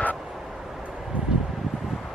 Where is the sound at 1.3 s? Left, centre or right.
Right.